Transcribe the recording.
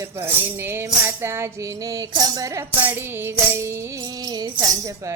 પડીને માતાજીને ખબર પડી ગઈ, સાંજ.